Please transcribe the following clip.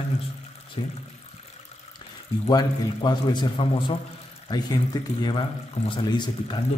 Años, ¿sí? Igual el 4 de ser famoso, hay gente que lleva, como se le dice, picando